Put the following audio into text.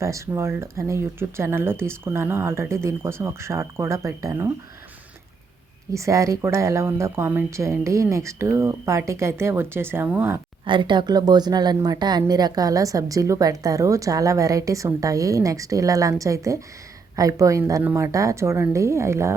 Fashion world అనే YouTube ఛానల్లో తీసుకున్నాను. ఆల్రెడీ దీనికోసం ఒక షార్ట్ కూడా పెట్టాను. ఈ శారీ కూడా ఎలా ఉందో కామెంట్ చేయండి. నెక్స్ట్ పార్టీకి అయితే వచ్చేసాము. అరిటాకులో భోజనాలు అనమాట. అన్ని రకాల సబ్జీలు పెడతారు, చాలా వెరైటీస్ ఉంటాయి. నెక్స్ట్ ఇలా లంచ్ అయితే అయిపోయిందన్నమాట. చూడండి ఇలా.